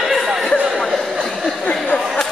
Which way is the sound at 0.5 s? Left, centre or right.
Right.